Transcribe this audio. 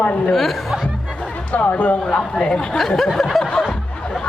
วันเลย ต่อเมืองลับแล